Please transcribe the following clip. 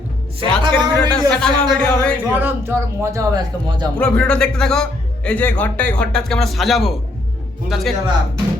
তো আজকের ভিডিওটা সেটা ভিডিও হবে। চরম চরম মজা হবে আজকে, মজা। পুরো ভিডিওটা দেখতে থাকো। এই যে ঘরটা, এই ঘরটা আজকে আমরা সাজাবো। তো আজকে।